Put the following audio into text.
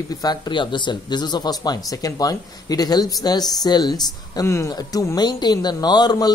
Factory of the cell. This is the first point. Second point, it helps the cells to maintain the normal